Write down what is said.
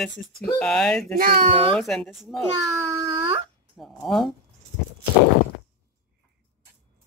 This is two eyes, this is nose, and this is mouth. No. No.